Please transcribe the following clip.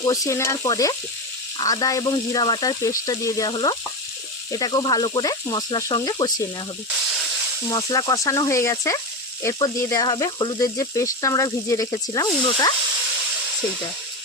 কষিয়ে নেওয়ার পরে আদা এবং জিরা বাটার পেস্টটা দিয়ে দেওয়া হলো। এটাকেও ভালো করে মশলার সঙ্গে কষিয়ে নেওয়া হবে। মশলা কষানো হয়ে গেছে। এরপর দিয়ে দেওয়া হবে হলুদের যে পেস্টটা আমরা ভিজিয়ে রেখেছিলাম গুঁড়োটা, সেইটা।